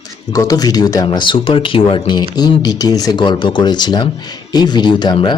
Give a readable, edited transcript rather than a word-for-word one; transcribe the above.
গত ভিডিওতে আমরা সুপার কিওয়ার্ড নিয়ে ইন ডিটেইলসে গল্প করেছিলাম। এই ভিডিওতে আমরা